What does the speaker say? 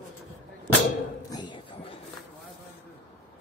There you go.